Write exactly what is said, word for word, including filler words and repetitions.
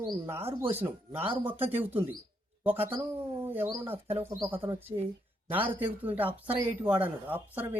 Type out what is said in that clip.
నారు పోసినాం, నారు మొత్తం తెగుతుంది. ఒక అతను ఎవరో నాకు తెలియకుండా ఒక అతను వచ్చి నారు తెగుతుందంటే అప్సర ఎయిటీ వాడన్నాడు. అప్సర.